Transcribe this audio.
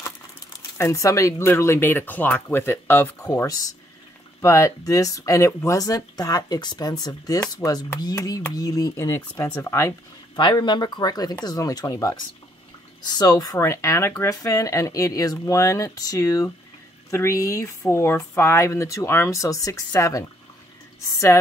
And somebody literally made a clock with it, of course. But this, and it wasn't that expensive. This was really, really inexpensive. If I remember correctly, I think this was only 20 bucks. So for an Anna Griffin, and it is 1, 2, 3, 4, 5, and the two arms, so 6, 7.